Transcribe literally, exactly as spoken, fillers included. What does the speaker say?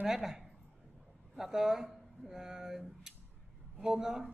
Này, đặt thôi, uh, home thôi.